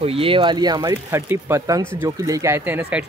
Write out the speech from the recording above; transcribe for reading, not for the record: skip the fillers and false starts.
तो ये वाली है हमारी 30 पतंग जो कि लेके आए थे NS kites.